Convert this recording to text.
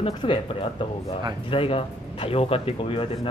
んな靴がやっぱりあった方が、時代が多様化ってこう言われてる。